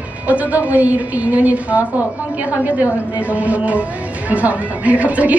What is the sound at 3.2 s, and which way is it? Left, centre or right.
Speech, right.